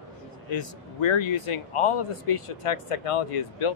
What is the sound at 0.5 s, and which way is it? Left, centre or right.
Speech, left.